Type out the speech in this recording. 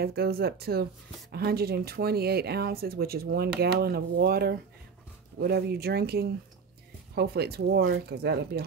It goes up to 128 ounces, which is 1 gallon of water. Whatever you're drinking. Hopefully it's water, because that'll be a